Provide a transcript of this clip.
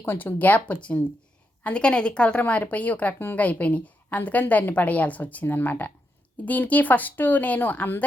కొంచెం గ్యాప్ వచ్చింది. అందుకని అది కలర్ మారిపోయి ఒక రకంగా అయిపోయినాయి. అందుకని దాన్ని పడేయాల్సి వచ్చిందనమాట. దీనికి ఫస్ట్ నేను అందరు.